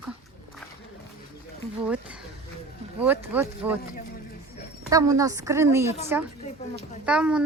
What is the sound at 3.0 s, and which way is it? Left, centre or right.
Speech, centre.